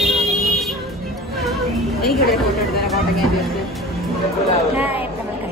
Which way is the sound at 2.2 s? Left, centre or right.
Left.